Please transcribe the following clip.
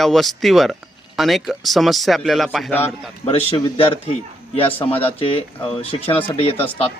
या वस्तीवर अनेक समस्या आपल्याला पाहायला मिळतात. बरेचसे विद्यार्थी या समाजाचे शिक्षणासाठी येत असतात.